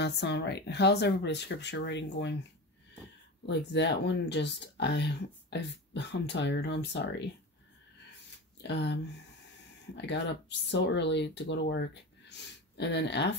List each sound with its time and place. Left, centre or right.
0.0 s speech: left
3.4 s speech: left
8.6 s speech: left